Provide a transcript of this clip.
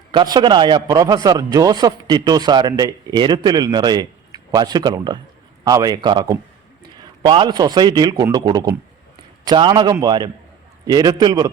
കർഷകനായ professor Joseph Tito സാറിന്റെ എരുത്തലിൽ നിറയെ പശുക്കളുണ്ട്. അവയെ കറക്കും, പാൽ സൊസൈറ്റിയിൽ കൊണ്ടു കൊടുക്കും, ചാണകം വാരും, എരുത്തിൽ.